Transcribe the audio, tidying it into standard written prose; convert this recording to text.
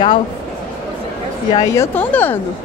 E aí eu tô andando.